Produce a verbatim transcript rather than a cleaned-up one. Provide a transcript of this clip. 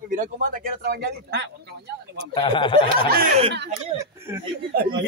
Mira cómo anda, quiere otra bañadita. Ah, otra bañada le voy a meter.